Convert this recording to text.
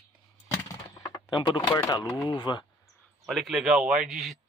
Tampa do porta-luva. Olha que legal, o ar digital.